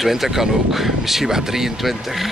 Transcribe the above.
20 kan ook, misschien wel 23.